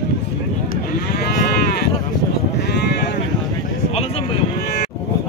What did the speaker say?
Alasan ba?